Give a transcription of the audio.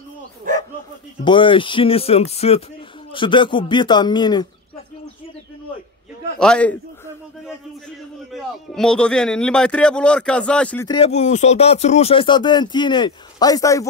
Băi, și ni simțit și dă cu bita în mine. Ai... Moldovenii, le mai trebuie lor cazaci, le trebuie soldați ruși, asta dă în tine. Asta e.